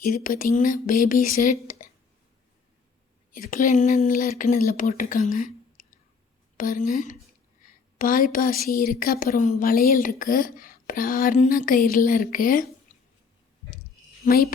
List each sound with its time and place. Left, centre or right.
0.0 s a woman's voice: left
3.5 s a woman's voice: left
14.3 s a woman's voice: left